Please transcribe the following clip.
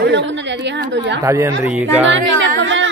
Una de 10 ando ya. Está bien rica. No, a mí me cobraron.